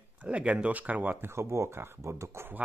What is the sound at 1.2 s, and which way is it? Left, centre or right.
Speech, right.